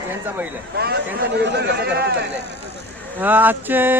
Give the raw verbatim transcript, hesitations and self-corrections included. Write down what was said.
यांचा बैल आहे, त्यांचं नियोजन घरच्या घरातच झालेलं आहे. अ, आजचे.